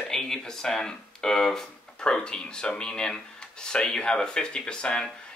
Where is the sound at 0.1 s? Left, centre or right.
Centre.